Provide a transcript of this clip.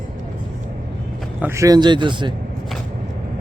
আর train যাইতেছে।